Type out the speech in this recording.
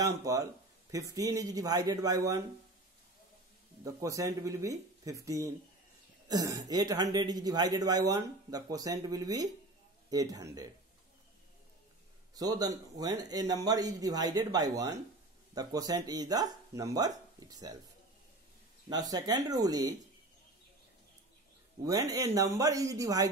Example, 15 is divided by 1, the quotient will be 15. 800 is divided by 1, the quotient will be 800. So when a number is divided by 1, the quotient is the number itself. Now second rule is, when a number is divided